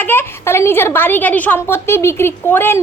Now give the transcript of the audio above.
তাহলে নিজের বাড়ি গাড়ি সম্পত্তি বিক্রি করে।